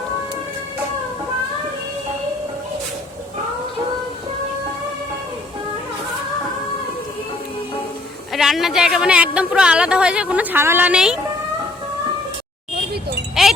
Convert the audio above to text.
রান্নার জায়গা মানে একদম পুরো আলাদা হয়েছে, কোনো ঝামেলা নেই। এই।